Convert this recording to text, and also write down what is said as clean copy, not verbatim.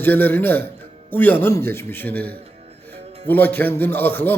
Gecelerine uyanın geçmişini. Bula kendin akla.